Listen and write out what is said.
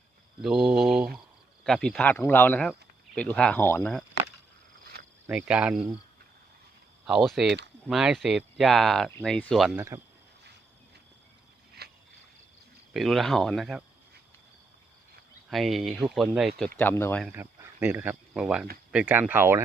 ดู การผิดพลาดของเรานะครับ เป็นอุทาหรณ์นะครับ ในการ เผาเศษไม้เศษหญ้าในสวนนะครับ เป็นอุทาหรณ์นะครับ ให้ทุกคนได้จดจำเอาไว้นะครับ นี่นะครับเมื่อวานเป็นการเผานะ